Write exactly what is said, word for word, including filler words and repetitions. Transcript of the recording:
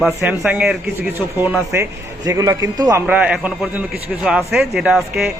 বা স্যামসাং এর কিছু কিছু ফোন আছে, যেগুলো কিন্তু আমরা এখনো পর্যন্ত কিছু কিছু আছে যেটা আজকে।